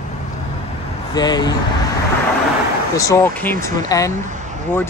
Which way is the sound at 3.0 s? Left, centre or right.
Centre.